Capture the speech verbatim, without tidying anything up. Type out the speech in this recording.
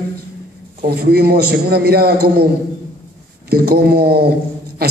Confluimos en una mirada común de cómo.